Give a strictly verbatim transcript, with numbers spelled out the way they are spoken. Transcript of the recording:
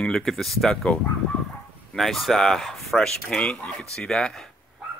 Look at the stucco. Nice uh, fresh paint. You can see that.